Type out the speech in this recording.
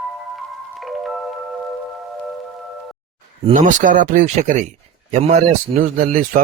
ನಮಸ್ಕಾರ ಪ್ರೇಕ್ಷಕರೇ, MRS ನ್ಯೂಸ್ನಲ್ಲಿ.